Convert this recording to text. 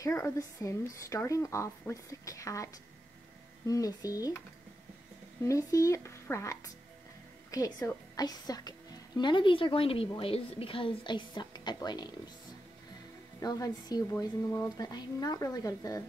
Here are the Sims, starting off with the cat, Missy. Missy Pratt. Okay, so I suck. None of these are going to be boys because I suck at boy names. No offense to you boys in the world, but I'm not really good at the